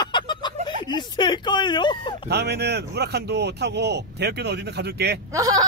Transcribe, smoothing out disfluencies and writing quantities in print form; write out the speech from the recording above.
있을걸요? 다음에는 우라칸도 타고 대학교는 어디든 가줄게.